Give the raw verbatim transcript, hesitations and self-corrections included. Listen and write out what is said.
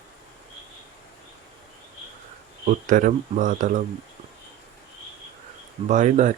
ഉത്തരം മാതളം. വായ്നാറ്റം.